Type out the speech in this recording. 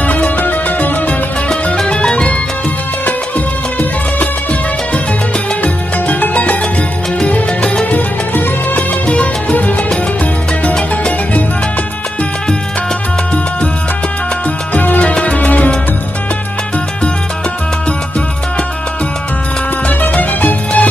(no speech)